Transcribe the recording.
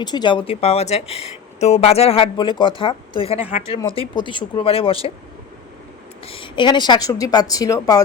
কিছুই যাবতীয় পাওয়া যায়। তো বাজার হাট বলে কথা, তো এখানে হাটের মতোই প্রতি শুক্রবারে বসে। এখানে শাকসবজি পাওয়া।